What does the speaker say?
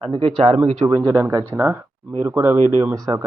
అందుకే చార్మికి చూపించడానికి వచ్చిన. మీరు కూడా వీడియో మిస్ అవ్వకండి.